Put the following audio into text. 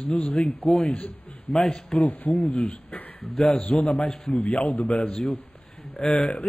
Nos rincões mais profundos da zona mais fluvial do Brasil.